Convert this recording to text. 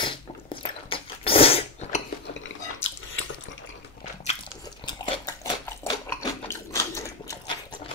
(no speech)